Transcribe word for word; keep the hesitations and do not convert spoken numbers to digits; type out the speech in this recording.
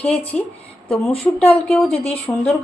খেয়েছি। তো মুসুর ডালকেও যদি সুন্দর।